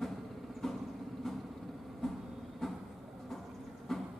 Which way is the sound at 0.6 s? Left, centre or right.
Centre.